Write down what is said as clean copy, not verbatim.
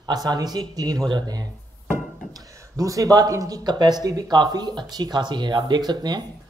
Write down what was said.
आसानी से क्लीन हो जाते हैं। दूसरी बात, इनकी कैपेसिटी भी काफ़ी अच्छी खासी है, आप देख सकते हैं।